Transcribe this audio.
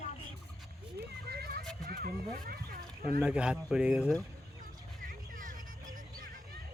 ওর নাকি হাত পড়ে গেছে।